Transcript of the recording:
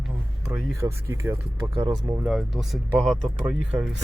Проїхав, скільки я тут поки розмовляю, досить багато проїхав і.